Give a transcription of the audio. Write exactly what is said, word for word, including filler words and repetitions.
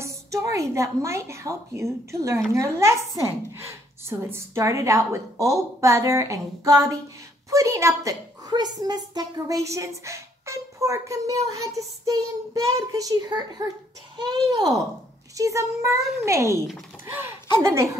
Story that might help you to learn your lesson. So it started out with Old Butter and Gobby putting up the Christmas decorations, and poor Camille had to stay in bed because she hurt her tail. She's a mermaid. And then they